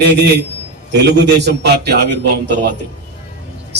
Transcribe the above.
అనేది తెలుగుదేశం పార్టీ ఆవిర్భావం తర్వాతే.